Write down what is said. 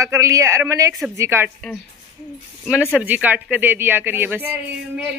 कर लिया। और मैंने सब्जी काट के दे दिया करिए बस। मेरी।